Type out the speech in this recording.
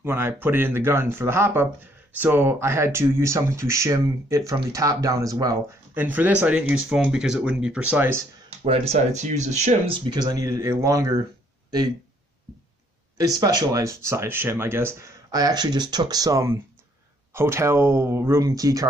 when I put it in the gun for the HopUp, so I had to use something to shim it from the top down as well. And for this, I didn't use foam because it wouldn't be precise. What I decided to use is shims because I needed a longer, a specialized size shim, I guess. I actually just took some hotel room key